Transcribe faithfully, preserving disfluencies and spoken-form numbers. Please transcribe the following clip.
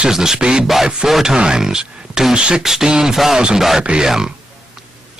The speed by four times to sixteen thousand R P M.